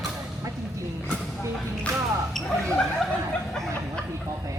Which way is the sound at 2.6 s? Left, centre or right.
Centre.